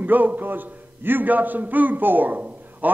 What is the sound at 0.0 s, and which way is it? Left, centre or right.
A man's voice, right.